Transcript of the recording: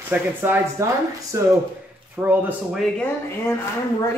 Second side's done, so throw all this away again, and I'm ready.